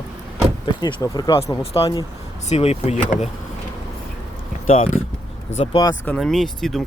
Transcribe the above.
Технічно в прекрасному стані. Сіли і поїхали. Так, запаска на місці.